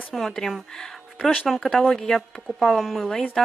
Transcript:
Смотрим. В прошлом каталоге я покупала мыло из